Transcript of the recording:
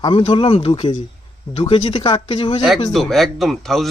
আমি ধরলাম 2 KG, 2 KG থেকে 8 কেজি হয়ে যায়। একদম একদম।